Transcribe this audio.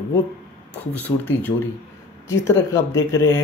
वो खूबसूरती जोड़ी जिस तरह का आप देख रहे हैं।